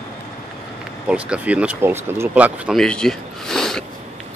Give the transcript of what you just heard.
Polska firma, czy Polska, dużo Polaków tam jeździ.